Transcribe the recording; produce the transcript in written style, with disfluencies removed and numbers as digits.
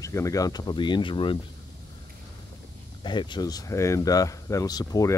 Which are going to go on top of the engine room hatches, and that'll support